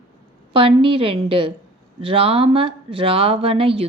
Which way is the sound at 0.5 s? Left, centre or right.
Right.